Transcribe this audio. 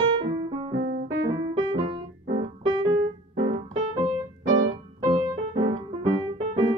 (no speech)